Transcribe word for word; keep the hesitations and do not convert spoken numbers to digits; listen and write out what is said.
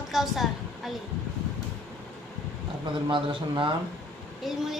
কাউসার আলী। আপনাদের মাদ্রাসার নাম? ইলমুল।